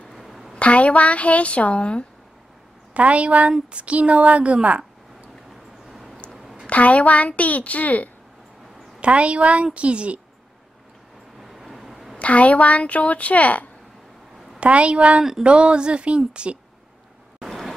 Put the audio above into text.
台湾黑熊、台湾ツキノワグマ、台湾帝雉、台湾キジ、台湾朱雀、台湾ローズフィンチ。